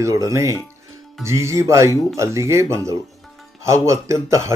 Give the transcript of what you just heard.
ಜೀಜಿಬಾಯಿಯು ಅಲ್ಲಿಗೇ ಬಂದಳು ಹಾಗೂ ಅತ್ಯಂತ.